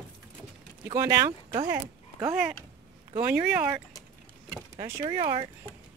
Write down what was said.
You going down? Go ahead. Go ahead. Go in your yard. That's your yard.